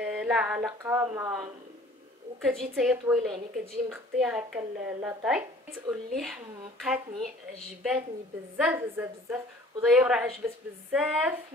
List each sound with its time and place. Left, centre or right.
0.0 s a woman's voice: centre